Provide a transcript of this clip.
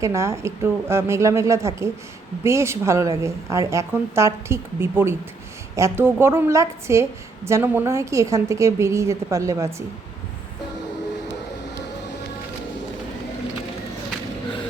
না, একটু মেঘলা মেঘলা থাকে, বেশ ভালো লাগে। আর এখন তার ঠিক বিপরীত, এত গরম লাগছে যেন মনে হয় কি এখান থেকে বেরিয়ে যেতে পারলে বাঁচি।